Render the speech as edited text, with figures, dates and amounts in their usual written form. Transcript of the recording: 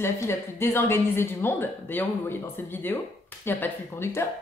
La fille la plus désorganisée du monde. D'ailleurs, vous le voyez dans cette vidéo, il n'y a pas de fil conducteur.